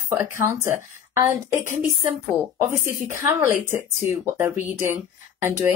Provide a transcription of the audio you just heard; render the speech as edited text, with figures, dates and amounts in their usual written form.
For a counter. And it can be simple. Obviously, if you can relate it to what they're reading and doing.